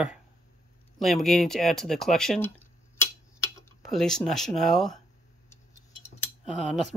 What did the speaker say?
Lamborghini to add to the collection. Police Nationale. Nothing.